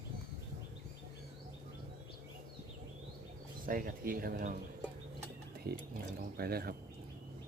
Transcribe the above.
ใส่กะทิครับพี่น้อง กะทิลงไปเลยครับ